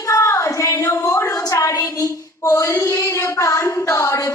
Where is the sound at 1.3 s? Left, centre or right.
Left.